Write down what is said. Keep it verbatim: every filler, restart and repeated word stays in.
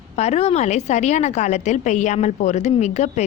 பருவமழை சரியான காலத்தில் பெய்யாமல் போகிறது மிகப்பெரிய.